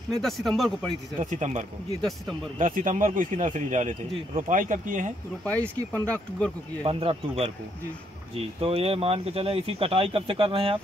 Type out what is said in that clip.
नहीं, 10 सितंबर को पड़ी थी सर। 10 सितंबर को। जी, 10 सितंबर को। 10 सितंबर को इसकी नर्सरी डाले थे। जी। रोपाई कब किए हैं? रोपाई इसकी 15 अक्टूबर को की है। 15 अक्टूबर को। जी। जी, तो ये मान के चले इसकी कटाई कब से कर रहे हैं आप?